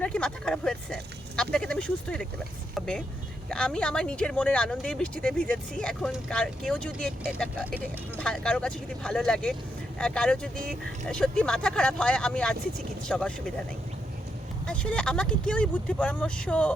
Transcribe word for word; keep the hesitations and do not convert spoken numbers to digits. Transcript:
আপনার কি মাথা খারাপ হয়েছে? আপনাকে তো আমি সুস্থই দেখতে পাচ্ছি। তবে আমি আমার নিজের মনের আনন্দেই বৃষ্টিতে ভিজেছি। এখন কেউ যদি এটা এটা কারো কাছে যদি ভালো লাগে, কারো যদি সত্যি মাথা খারাপ হয়, আমি আছি চিকিৎসক, অসুবিধা নেই। আসলে আমাকে কেউই বুদ্ধি পরামর্শ।